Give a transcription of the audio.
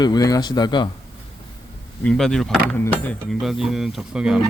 운행하시다가 wing body로 바꾸셨는데 wing body는 적성에 안